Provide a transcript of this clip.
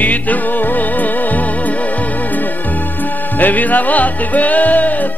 Виноваты в